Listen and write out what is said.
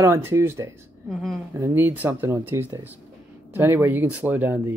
On Tuesdays. Mm-hmm. And I need something on Tuesdays. So anyway, you can slow down the